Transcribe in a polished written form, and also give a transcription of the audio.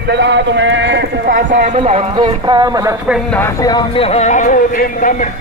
ददातु मे। तासामलां ज्येष्ठां लक्ष्मीं नाशयाम्यहम्। अभूतिं।